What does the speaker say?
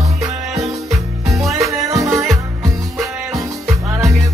Muévelo, muévelo, Maya, muévelo, para que.